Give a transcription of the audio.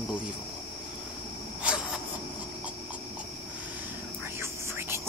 Unbelievable. Are you freaking